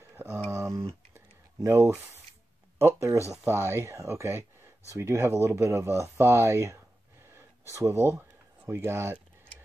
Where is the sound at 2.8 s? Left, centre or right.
Right.